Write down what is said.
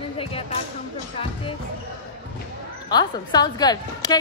Soon as I get back home from practice. Awesome. Sounds good. Okay.